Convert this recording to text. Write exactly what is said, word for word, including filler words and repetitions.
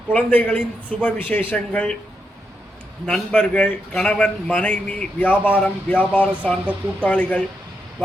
குழந்தைகளின் சுப விசேஷங்கள், நண்பர்கள், கணவன் மனைவி, வியாபாரம், வியாபாரம் சார்ந்த கூட்டாளிகள்.